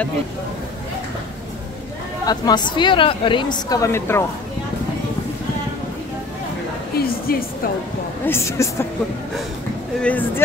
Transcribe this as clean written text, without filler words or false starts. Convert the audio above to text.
Атмосфера римского метро. И здесь толпа. Везде.